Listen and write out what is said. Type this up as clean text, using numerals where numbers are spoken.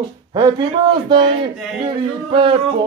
Happy birthday, milý Pepo.